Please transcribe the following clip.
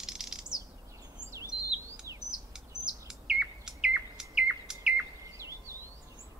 (no speech)